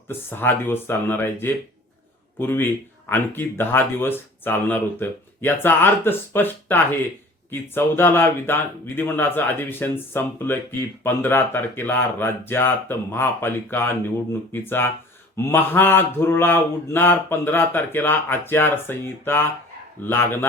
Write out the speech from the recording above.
6 दिवस चालणार आहे, जे पूर्वी आणखी 10 दिवस चालणार होतं. याचा अर्थ स्पष्ट आहे की 14ला विधिमंडळाचं अधिवेशन संपलं की 15 तारखेला राज्यात महापालिका निवडणुकीचा महाधुरळा उडणार. 15 तारखेला आचारसंहिता लागणार.